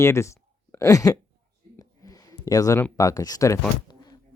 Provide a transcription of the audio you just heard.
Yeriz. Yazarım. Bakın şu telefon.